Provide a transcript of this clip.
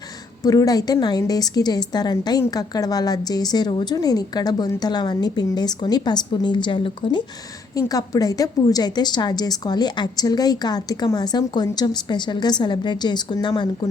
పురుడు అయితే 9 డేస్కి చేస్తారంట. ఇంకా అక్కడ వాళ్ళు అది చేసే రోజు నేను ఇక్కడ బొంతలు అవన్నీ పిండేసుకొని పసుపు నీళ్ళు చల్లుకొని ఇంకా అప్పుడైతే పూజ అయితే స్టార్ట్ చేసుకోవాలి. యాక్చువల్గా ఈ కార్తీక మాసం కొంచెం స్పెషల్గా సెలబ్రేట్ చేసుకుందాం అనుకున్నాను.